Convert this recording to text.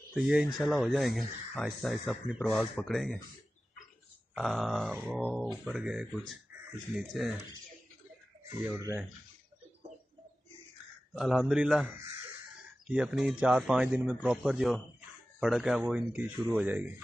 तो ये इंशाल्लाह हो जाएंगे, आहिस्ता आहिस्ता अपनी परवाज़ पकड़ेंगे। वो ऊपर गए, कुछ कुछ नीचे हैं, ये उड़ रहे हैं। अल्हम्दुलिल्लाह ये अपनी 4-5 दिन में प्रॉपर जो फड़क है वो इनकी शुरू हो जाएगी।